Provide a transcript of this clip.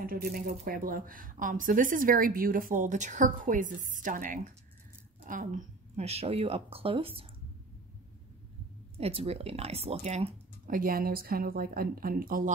Santo Domingo Pueblo. So this is very beautiful. The turquoise is stunning. I'm going to show you up close. It's really nice looking. Again, there's kind of like a lot.